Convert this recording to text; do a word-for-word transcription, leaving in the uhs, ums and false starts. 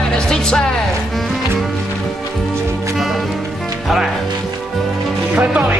Nestyď se! Hele, Klepovi.